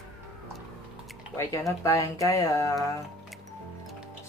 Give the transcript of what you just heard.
Quay cho nó tan cái.